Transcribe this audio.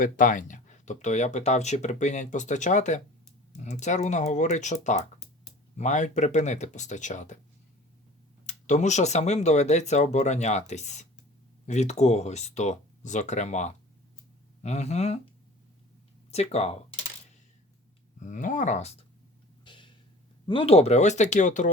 Питання. Тобто я питав, чи припинять постачати. Ця руна говорить, що так. Мають припинити постачати. Тому що самим доведеться оборонятись від когось то, зокрема. Угу. Цікаво. Ну, гаразд. Ну, добре, ось такі от.